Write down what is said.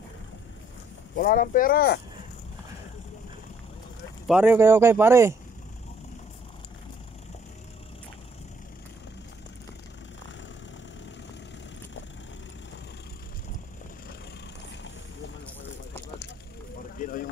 Wala nang pera. Pare, okay, okay, pare.